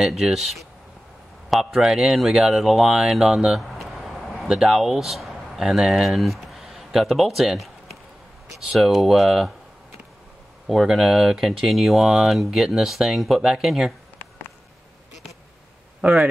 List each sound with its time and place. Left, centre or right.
0.0 s speech: centre
10.7 s speech: centre
16.0 s speech: right